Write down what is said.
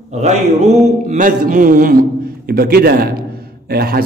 غير مذموم. يبقى كده.